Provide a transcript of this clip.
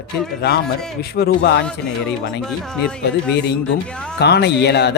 ராமர் விஸ்வரூப ஆஞ்சநேயரை வணங்கி நிற்பது வேறெங்கும் காண இயலாத.